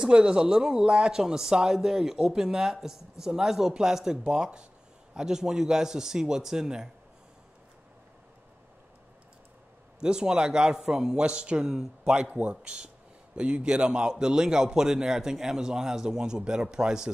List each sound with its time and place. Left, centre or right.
0.0 s speech: right
9.9 s a man's voice: centre
12.3 s a man's voice: right
12.6 s speech: right